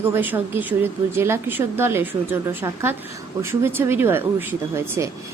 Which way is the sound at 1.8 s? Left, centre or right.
Centre.